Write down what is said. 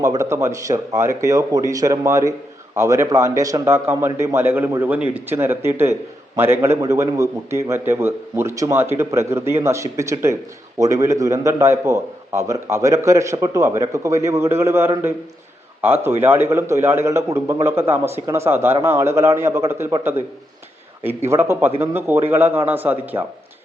അവിടുത്തെ മനുഷ്യർ ആരൊക്കെയോ കോടീശ്വരന്മാർ അവരെ പ്ലാന്റേഷൻ ഉണ്ടാക്കാൻ വേണ്ടി മലകൾ മുഴുവൻ ഇടിച്ചു നിരത്തിയിട്ട് മരങ്ങൾ മുഴുവൻ മുറിച്ചു മാറ്റിയിട്ട് പ്രകൃതിയെ നശിപ്പിച്ചിട്ട് ഒടുവിൽ ദുരന്തം ഉണ്ടായപ്പോൾ അവരൊക്കെ രക്ഷപ്പെട്ടു. അവരൊക്കെ വലിയ വീടുകൾ വേറുണ്ട്. ആ തൊഴിലാളികളും തൊഴിലാളികളുടെ കുടുംബങ്ങളൊക്കെ താമസിക്കുന്ന സാധാരണ ആളുകളാണ് ഈ അപകടത്തിൽപ്പെട്ടത്. ഇവിടെ ഇപ്പോൾ 11 കോറികളാണ് കാണാൻ സാധിക്കുക.